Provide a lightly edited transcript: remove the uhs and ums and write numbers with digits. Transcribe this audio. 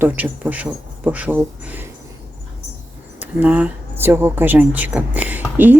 Точок пішов на цього кажанчика. І